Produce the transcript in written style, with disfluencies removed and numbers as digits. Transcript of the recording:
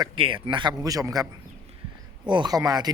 ะเกษนะครับคุณผู้ชมครับ โอ้เข้ามาที่